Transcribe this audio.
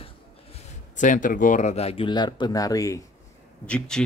Центр города, Гюллер Пынары, Джикчи.